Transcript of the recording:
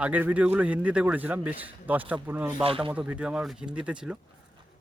আগের ভিডিওগুলো হিন্দিতে করেছিলাম, বেশ 10টা 15 12টা মতো ভিডিও আমার হিন্দিতে ছিল।